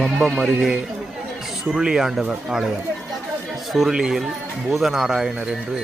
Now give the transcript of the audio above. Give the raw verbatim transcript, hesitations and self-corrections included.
கம்பம் அருகே சுருளி ஆண்டவர் ஆலயம். சுருளியில் பூதநாராயணர் என்று.